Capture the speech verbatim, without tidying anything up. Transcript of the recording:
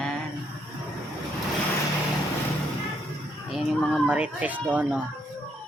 Ayan yung mga marites doon, no.